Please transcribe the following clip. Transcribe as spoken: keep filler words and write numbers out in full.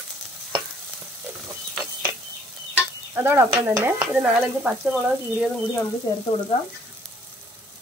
അതോടൊപ്പം തന്നെ ഒരു നാലഞ്ച് പച്ചമുളക് കീറിയതും കൂടി നമുക്ക് ചേർത്ത് കൊടുക്കാം.